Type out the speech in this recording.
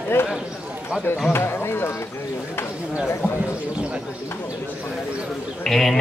En